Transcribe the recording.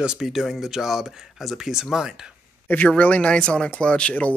Just be doing the job as a peace of mind. If you're really nice on a clutch, it'll